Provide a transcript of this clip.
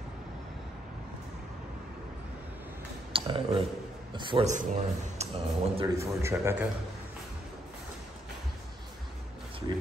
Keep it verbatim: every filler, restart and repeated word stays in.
All right, we're at the fourth floor, uh, one thirty-four Tribeca. Three.